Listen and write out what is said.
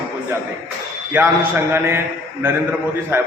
संपून जाते. या अनुषंगाने नरेंद्र मोदी साहेब.